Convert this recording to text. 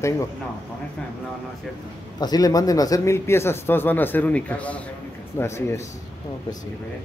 Tengo. No, con esta no, no es cierto. Así le manden a hacer 1000 piezas, todas van a ser únicas. Todas van a ser únicas. Así es. No, pues sí.